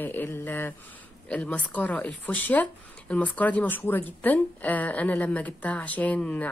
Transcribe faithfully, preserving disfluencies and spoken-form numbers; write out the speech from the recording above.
المسكرة الفوشيا. المسكرة دي مشهورة جدا، أنا لما جبتها عشان.